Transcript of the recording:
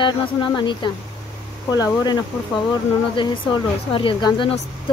Darnos una manita, colabórenos por favor, no nos deje solos, arriesgándonos.